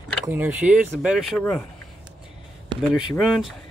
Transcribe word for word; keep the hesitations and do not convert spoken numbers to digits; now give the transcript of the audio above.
Cleaner she is, the better she'll run. The better she runs,